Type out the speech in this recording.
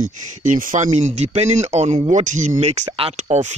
In farming, depending on what he makes out of.